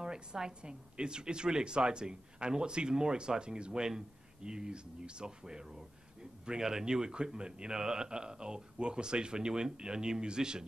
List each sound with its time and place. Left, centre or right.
0.0 s a man's voice: right